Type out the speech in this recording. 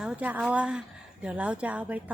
เดี๋ยวเราจะเอาใบต